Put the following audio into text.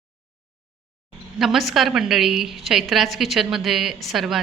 नमस्कार मंडळी, चैत्राज किचनमध्ये सर्वांचं.